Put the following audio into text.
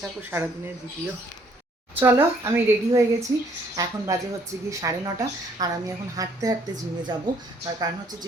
থাকো সারাদিনের ভিডিও। চলো, আমি রেডি হয়ে গেছি। এখন বাজে হচ্ছে গিয়ে 9:30, আর আমি এখন হাঁটতে হাঁটতে জিমে যাব। তার কারণ হচ্ছে।